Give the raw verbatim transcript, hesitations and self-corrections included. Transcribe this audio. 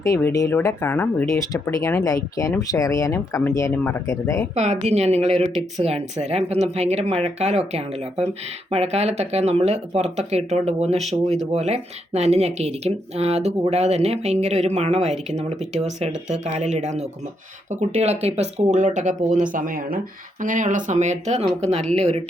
ഈ വീഡിയോയിലൂടെ കാണാം. വീഡിയോ ഇഷ്ടപ്പെടുകയാണെങ്കിൽ ലൈക്ക് ചെയ്യാനും ഷെയർ ചെയ്യാനും കമൻറ്റ് ചെയ്യാനും മറക്കരുതേ. അപ്പോൾ ആദ്യം ഞാൻ നിങ്ങളെ ഒരു ടിപ്സ് കാണിച്ചു തരാം. ഇപ്പം ഭയങ്കര മഴക്കാലമൊക്കെ ആണല്ലോ. അപ്പം മഴക്കാലത്തൊക്കെ നമ്മൾ പുറത്തൊക്കെ ഇട്ടുകൊണ്ട് പോകുന്ന ഷൂ ഇതുപോലെ നനഞ്ഞൊക്കെ ഇരിക്കും. അതുകൂടാതെ തന്നെ ഭയങ്കര ഒരു മണമായിരിക്കും നമ്മൾ പിറ്റേ ദിവസം എടുത്ത് കാലിലിടാൻ നോക്കുമ്പോൾ. അപ്പോൾ കുട്ടികളൊക്കെ ഇപ്പോൾ സ്കൂളിലോട്ടൊക്കെ പോകുന്ന സമയമാണ്. അങ്ങനെയുള്ള സമയത്ത് നമുക്ക് നല്ലൊരു.